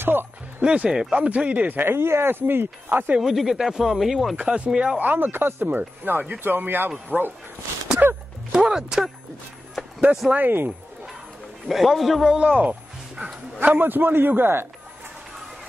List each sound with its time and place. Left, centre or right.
0.0 s speech: right
0.6 s speech: right
1.7 s speech: right
3.2 s speech: centre
4.4 s speech: centre
4.9 s speech: right
8.5 s speech: centre
10.3 s speech: right
11.6 s a man's voice: centre
12.3 s speech: centre
13.7 s speech: right